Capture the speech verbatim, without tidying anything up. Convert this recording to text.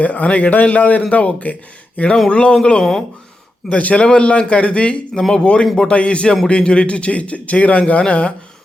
ஆனால் இடம் இல்லாத இருந்தால் ஓகே. இடம் உள்ளவங்களும் இந்த செலவெல்லாம் கருதி நம்ம போரிங் போட்டால் ஈஸியாக முடியும்னு சொல்லிட்டு செய்கிறாங்க. ஆனால்.